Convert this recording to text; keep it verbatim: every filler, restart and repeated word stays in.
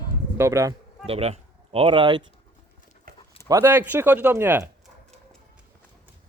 Dobra, dobra. Alright. Władek, przychodź do mnie!